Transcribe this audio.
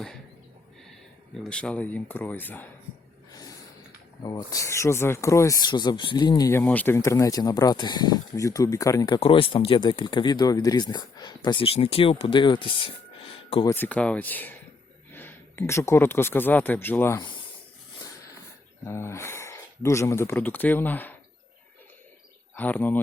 І лишали їм кройза. От. Що за кройс, що за лінія, можете в інтернеті набрати в Ютубі Карніка Кройс, там є декілька відео від різних пасічників, подивитись, кого цікавить. Якщо коротко сказати, бджола дуже медопродуктивна, гарно.